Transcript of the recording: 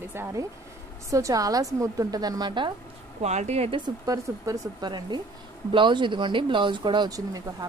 Sari. So చాలా smooth ఉంటుంది అనమాట. క్వాలిటీ అయితే super super super అండి. బ్లౌజ్ ఇదిగోండి, బ్లౌజ్ కూడా వచ్చింది మీకు.